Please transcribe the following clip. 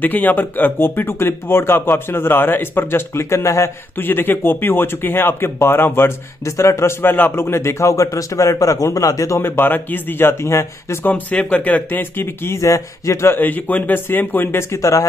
देखिए यहाँ पर copy to clipboard का आपको ऑप्शन नजर आ रहा है, इस पर जस्ट क्लिक करना है। तो ये देखिए कॉपी हो चुके हैं आपके 12 वर्ड्स। जिस तरह ट्रस्ट वैलेट आप लोगों ने देखा होगा, ट्रस्ट वैलेट पर अकाउंट बनाते हैं तो हमें 12 कीज दी जाती हैं जिसको हम सेव करके रखते हैं। इसकी भी कीज है, ये Coinbase same Coinbase की तरह है।